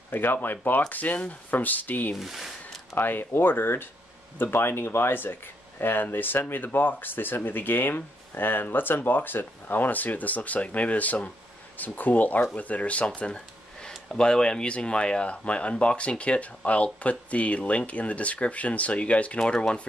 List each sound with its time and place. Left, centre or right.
0.1 s speech: left
2.1 s zipper: centre
3.0 s speech: left
13.3 s speech: centre
19.4 s speech: centre